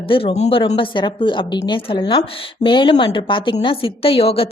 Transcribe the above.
ரொம்ப ரொம்ப சிறப்பு அப்படின்னே சொல்லலாம். மேலும் அன்று பார்த்தீங்கன்னா சித்த யோக.